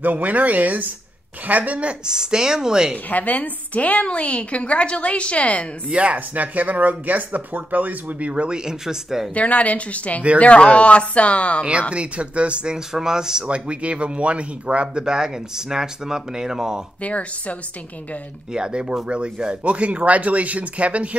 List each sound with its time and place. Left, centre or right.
0.0 s speech: right
2.0 s speech: centre
3.1 s a woman's voice: left
5.9 s speech: right
8.5 s speech: centre
9.3 s a woman's voice: left
11.9 s speech: right
12.7 s speech: centre
13.5 s speech: right
15.0 s speech: centre
17.0 s a woman's voice: left
18.5 s speech: right